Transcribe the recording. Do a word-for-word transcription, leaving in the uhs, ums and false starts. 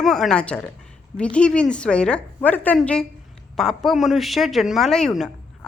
अनाचार, विधिविन स्वैर वर्तन जे. पाप मनुष्य जन्माला येऊन.